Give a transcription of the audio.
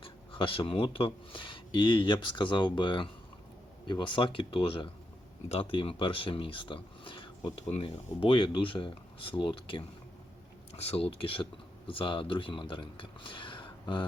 Хашимото. І я б сказав би, Івасакі теж дати їм перше місто. От вони обоє дуже солодкі. Солодкіше за другі мандаринки.